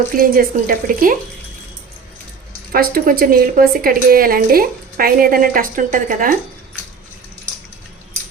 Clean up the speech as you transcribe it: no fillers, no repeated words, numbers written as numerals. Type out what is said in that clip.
Clean చేసుకునేటప్పటికి first కొంచెం నీళ్ళు పోసి కడిగేయాలండి. పైన ఏదైనా డస్ట్ ఉంటుంది కదా.